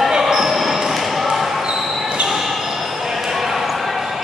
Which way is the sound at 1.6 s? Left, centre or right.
Right.